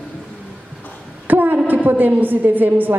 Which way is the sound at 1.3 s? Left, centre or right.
Right.